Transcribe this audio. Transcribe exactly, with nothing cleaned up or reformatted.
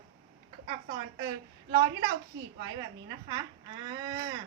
อักษรเออรอยที่เราขีดไว้แบบนี้นะคะอ่า